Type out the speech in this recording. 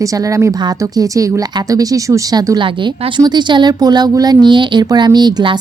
চালের আমি ভাতও খেয়েছি, এগুলো এত বেশি সুস্বাদু লাগে। বাসমতি চালের পোলাওগুলো নিয়ে এরপর আমি এই গ্লাস